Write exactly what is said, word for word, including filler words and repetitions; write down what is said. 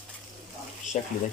بالشكل ده.